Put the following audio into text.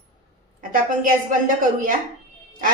आता आपण गॅस बंद करूया.